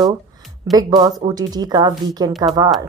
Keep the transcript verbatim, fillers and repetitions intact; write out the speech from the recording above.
Big boss O T T का weekend का वार।